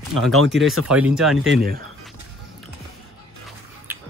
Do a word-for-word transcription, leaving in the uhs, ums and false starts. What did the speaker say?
गाउँतिर यसो फैलिन्छ अनि त्यही नै हो।